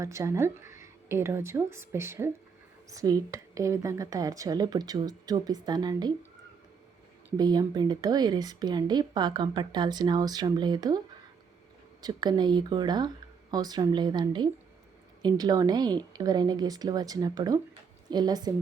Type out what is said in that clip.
Channel. ఈరోజు special sweet ఏ విధంగా తయారు చేయాలో ఇప్పుడు చూపిస్తానండి. బియ్యం పిండితో ఈ రెసిపీ అండి. పాకం పట్టాల్సిన అవసరం లేదు, చుక్క నెయ్యి కూడా అవసరం లేదండి. ఇంట్లోనే ఎవరైనా గెస్ట్లు వచ్చినప్పుడు ఎలా.